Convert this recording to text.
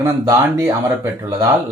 தாண்டி அமரப்பெற்றுள்ளதால்.